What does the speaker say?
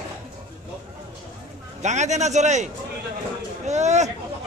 ডাঙাই দে না জোরে।